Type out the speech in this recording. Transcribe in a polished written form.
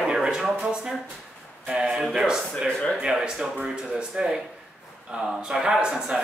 The original Pilsner. And So right? Yeah, they still brew to this day. So I've had it since then.